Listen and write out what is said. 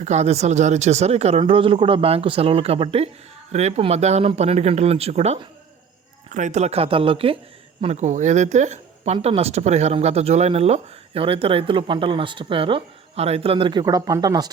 ఆదేశాలు జారీ చేశారు. ఇక 2 రోజులు కూడా బ్యాంకు సెలవులు కాబట్టి రేపు మధ్యాహ్నం 12 గంటల నుంచి కూడా రైతుల ఖాతాల్లోకి మనకు ఏదైతే పంట నష్టపరిహారం గత జూలై నెలలో ఎవరైతే రైతులు పంటలు నష్టపోయారో ఆ రైతులందరికీ కూడా పంట నష్ట